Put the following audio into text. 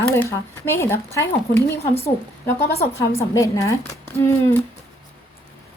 ากเลยค่ะ เมย์เห็นแต่ไพ่ของคนที่มีความสุข แล้วก็ประสบความสำเร็จนะ